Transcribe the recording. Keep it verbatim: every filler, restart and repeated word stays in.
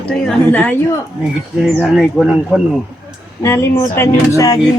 Ito yung ang layo. Nigit na yung nanay ko ng kwan, oh. Nalimutan yung saging.